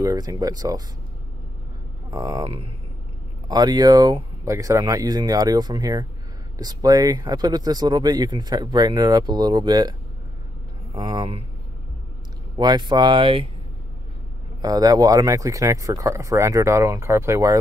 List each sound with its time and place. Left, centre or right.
0.0 s speech: centre
2.0 s speech: centre
12.5 s speech: centre
14.6 s speech: centre